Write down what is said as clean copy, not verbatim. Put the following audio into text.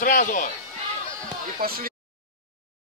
Сразу! И пошли.